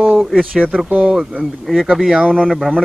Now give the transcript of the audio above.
इस क्षेत्र को ये कभी यहाँ उन्होंने भ्रमण।